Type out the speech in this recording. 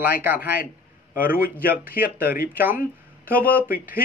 លែងកើតហេតុ រួចយកធាតុទៅរៀបចំធ្វើពិធី។